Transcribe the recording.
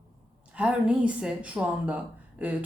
Her neyse şu anda.